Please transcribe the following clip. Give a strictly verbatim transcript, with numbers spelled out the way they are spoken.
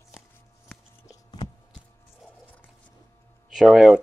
Shohei.